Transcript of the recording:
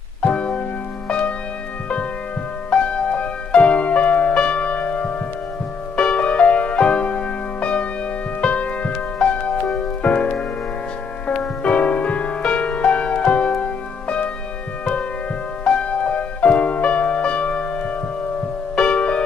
(no speech)